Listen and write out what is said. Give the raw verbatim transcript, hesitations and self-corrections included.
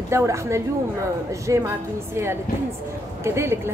الدورة. إحنا اليوم الجامعة التونسية للتنس كذلك.